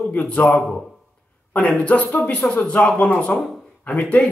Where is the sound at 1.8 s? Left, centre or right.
Left.